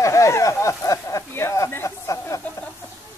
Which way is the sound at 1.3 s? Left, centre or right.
Left.